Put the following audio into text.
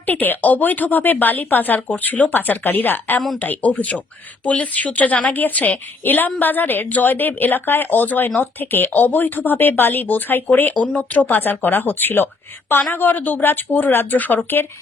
অবৈধভাবে বালি পাচার করছিল পাচারকারীরা, এমনটাই অভিযোগ। পুলিশ সূত্রে জানা গিয়েছে, ইলামবাজারের জয়দেব এলাকায় অজয় নদ থেকে অবৈধভাবে বালি বোঝাই করে অন্যত্র পাচার করা হচ্ছিল। পানাগড় দুবরাজপুর রাজ্য সড়কের